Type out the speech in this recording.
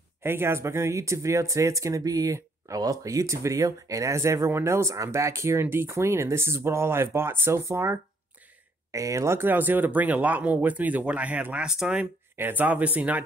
Hey guys, back on a YouTube video. Today it's going to be, oh well, a YouTube video. And as everyone knows, I'm back here in DQueen, and this is what all I've bought so far. And luckily I was able to bring a lot more with me than what I had last time. And it's obviously not